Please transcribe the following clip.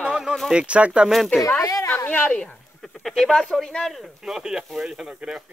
No, no, no. Exactamente. Te vas a mi área. Te vas a orinar. No, ya fue, ya no creo.